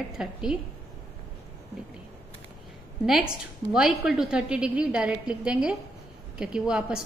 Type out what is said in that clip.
130 degree. Next y equal to 30 degree direct लिख देंगे क्योंकि वो आपस।